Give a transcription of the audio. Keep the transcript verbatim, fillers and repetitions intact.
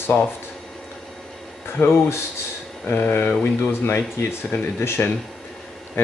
Post uh, Windows ninety-eight second edition.